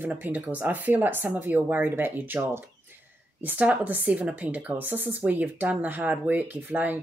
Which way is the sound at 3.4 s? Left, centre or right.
Right.